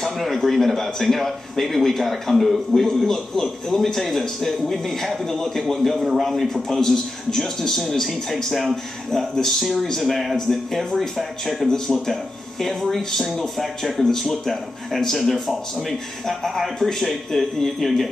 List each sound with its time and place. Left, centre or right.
0.0 s a man's voice: centre